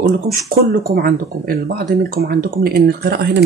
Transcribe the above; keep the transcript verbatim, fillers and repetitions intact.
بقول لكمش كلكم عندكم، البعض منكم عندكم، لأن القراءة هنا.